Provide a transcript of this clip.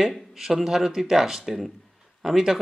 সন্ধ্যারতিতে আসতেন। আমি তখন।